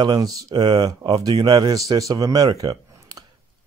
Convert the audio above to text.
Islands of the United States of America.